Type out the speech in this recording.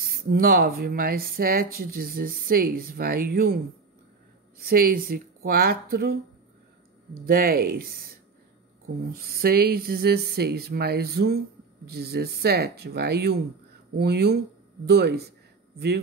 9 mais 7, 16, vai 1. 6 e 4, 10. Com 6, 16, mais 1, 17, vai 1. 1 e 1, 2.